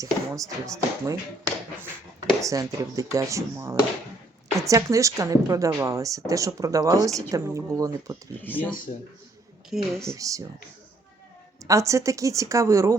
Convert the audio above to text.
Цих монстрів з дітьми у центрі в дитячому, але. А ця книжка не продавалася. Те, що продавалося, те мені було не потрібно. От і все. А це такий цікавий робот.